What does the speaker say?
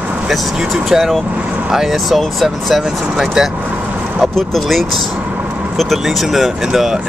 That's his YouTube channel, ISO77, something like that. I'll put the links in the